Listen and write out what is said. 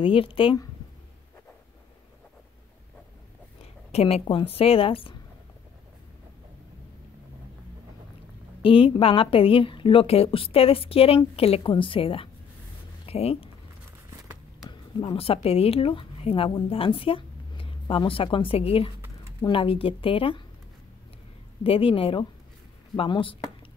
Pedirte que me concedas, y van a pedir lo que ustedes quieren que le conceda. ¿Okay? Vamos a pedirlo en abundancia. Vamos a conseguir una billetera de dinero. Vamos.